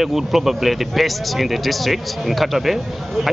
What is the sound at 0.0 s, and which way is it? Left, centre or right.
Speech, centre.